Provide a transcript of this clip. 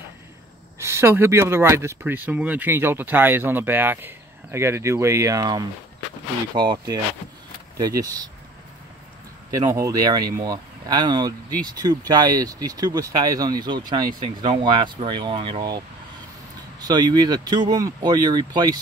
So he'll be able to ride this pretty soon. We're going to change out the tires on the back. I got to do a, what do you call it there? They don't hold air anymore. I don't know, these tube tires, these tubeless tires on these little Chinese things don't last very long at all. So you either tube them or you replace